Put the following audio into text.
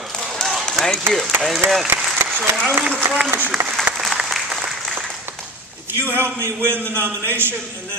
Thank you. Amen. So I want to promise you, if you help me win the nomination and then